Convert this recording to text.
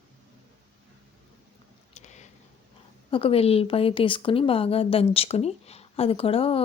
ఒక వెల్లుల్లిపాయ తీసుకుని బాగా దంచుకుని అది కూడా.